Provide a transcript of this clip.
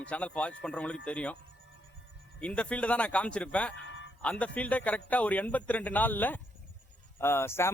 Channel watch பண்ணுறவங்களுக்கு தெரியும். இந்த ஃபீல்டு தான் நான் காமிச்சிருப்பேன். அந்த ஃபீல்டை கரெக்டாக ஒரு 82 நாளில் சாம்.